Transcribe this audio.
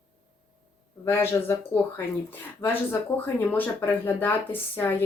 Вежа закохані. Вежа закохані може переглядатися.